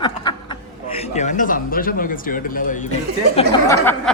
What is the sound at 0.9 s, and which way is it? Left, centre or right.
Speech, centre.